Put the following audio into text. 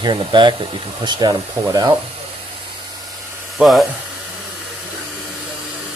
Here in the back that you can push down and pull it out. But